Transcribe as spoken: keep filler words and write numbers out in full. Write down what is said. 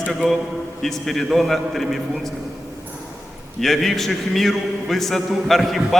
И Спиридона Тримифунтского, явивших миру высоту архипастыря.